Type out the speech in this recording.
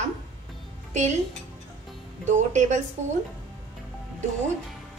तिल 2 टेबलस्पून, दूध।